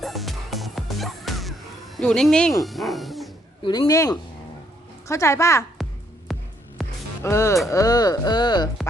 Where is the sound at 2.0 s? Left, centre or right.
Centre.